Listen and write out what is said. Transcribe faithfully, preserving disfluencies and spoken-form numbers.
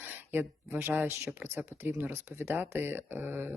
Я вважаю, що про це потрібно розповідати.